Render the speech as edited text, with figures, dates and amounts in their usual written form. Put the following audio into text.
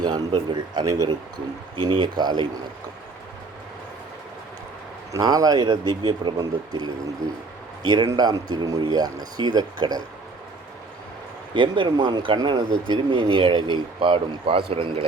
அன்பர்கள் அனைவருக்கும் இனிய காலை வணக்கம். 4000 திவ்ய பிரபந்தத்திலிருந்து இரண்டாம் திருமொழியான சீதக்கடல். எம்பெருமான் கண்ணனது திருமேனி அழகை பாடும் பாசுரங்களை.